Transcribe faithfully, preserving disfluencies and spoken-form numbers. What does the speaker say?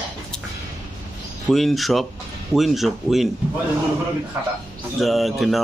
Win shop, win shop, win, যা কিনা।